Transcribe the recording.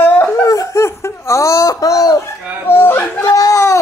Oh! Oh no!